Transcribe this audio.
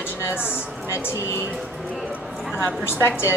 Indigenous Métis perspective.